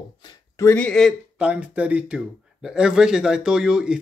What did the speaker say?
28 times 32. The average, as I told you, is